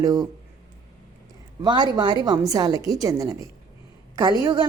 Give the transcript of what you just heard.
వారి వారి వంశాలకి చెందినవి. కలియుగం.